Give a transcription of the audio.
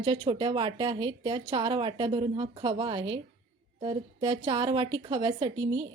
ज्या छोट्या वाट्या आहेत त्या 4 वाट्या भरून हा खवा आहे. तर त्या 4 वाटी खव्यासाठी मी